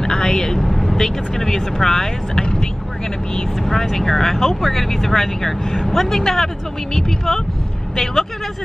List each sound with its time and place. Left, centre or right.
0.0 s vehicle: centre
3.3 s speech: centre